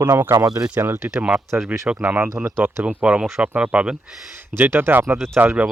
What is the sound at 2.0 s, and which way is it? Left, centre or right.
Speech, right.